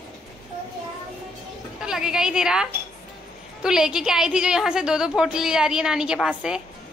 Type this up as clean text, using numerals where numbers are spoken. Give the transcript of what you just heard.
तो लगेगा ही तेरा। तू लेके क्या आई थी जो यहाँ से दो दो पोटली ले जा रही है नानी के पास से?